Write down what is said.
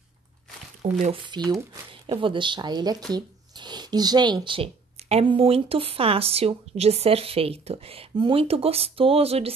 O meu fio, eu vou deixar ele aqui. E, gente, é muito fácil de ser feito, muito gostoso de